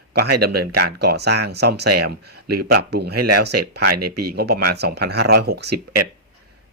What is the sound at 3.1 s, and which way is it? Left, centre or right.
Speech, right.